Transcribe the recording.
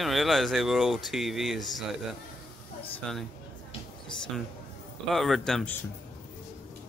Didn't realize they were all TVs like that. It's funny. Just a lot of redemption.